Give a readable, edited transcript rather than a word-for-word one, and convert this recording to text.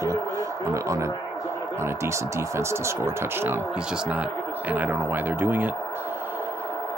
On a decent defense to score a touchdown. He's just not, and I don't know why they're doing it.